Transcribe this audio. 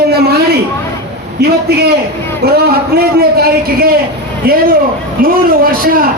ಮಾಡಿ ಇವತ್ತಿಗೆ ಬರೋ 15ನೇ ತಾರೀಕಿಗೆ ಏನು 100 ವರ್ಷ.